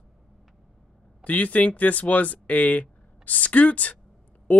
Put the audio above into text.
Do you think this was a scoot or